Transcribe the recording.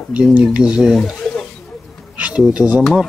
Дневник ГЗМ. Что это за марка?